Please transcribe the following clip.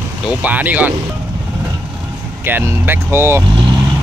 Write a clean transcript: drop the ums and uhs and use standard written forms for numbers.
ดูป๋านี่ก่อน แก่นแบ็คโฮ